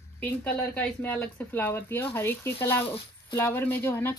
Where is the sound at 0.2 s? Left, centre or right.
Centre.